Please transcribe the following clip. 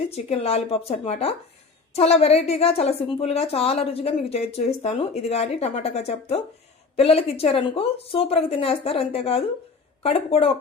Chicken lollipops అనమాట. చాలా వెరైటీగా, చాలా సింపుల్గా, చాలా రుచిగా మీకు చేసి చూపిస్తాను. ఇది కానీ టమాటా కెచప్తో పిల్లలకి ఇచ్చారనుకో సూపర్గా తినేస్తారు. అంతేకాదు కడుపు కూడా.